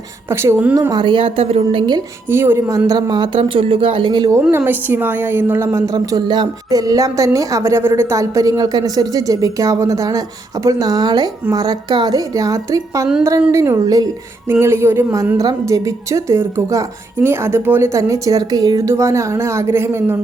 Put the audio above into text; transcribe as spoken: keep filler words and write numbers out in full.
പക്ഷെ ഒന്നും അറിയാത്തവരുണ്ടെങ്കിൽ ഈ ഒരു മന്ത്രം മാത്രം ചൊല്ലുക, അല്ലെങ്കിൽ ഓം നമഃ ശിവായ എന്നുള്ള മന്ത്രം ചൊല്ലാം. ഇതെല്ലാം തന്നെ അവരവരുടെ താല്പര്യങ്ങൾക്കനുസരിച്ച് ജപിക്കാവുന്നതാണ്. അപ്പോൾ നാളെ മറക്കാതെ രാത്രി പന്ത്രണ്ടിനുള്ളിൽ നിങ്ങൾ ഈ ഒരു മന്ത്രം ജപിച്ചു തീർക്കുക. ഇനി അതുപോലെ തന്നെ ചിലർക്ക് എഴുതുവാനാണ് ആഗ്രഹമെന്നുണ്ടെങ്കിൽ.